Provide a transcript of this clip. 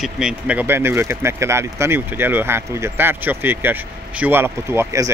Meg a benne ülőket meg kell állítani, úgyhogy elől-hátul ugye tárcsafékes, és jó állapotúak ezek.